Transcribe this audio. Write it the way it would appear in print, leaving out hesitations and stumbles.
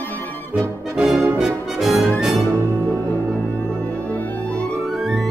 (no speech)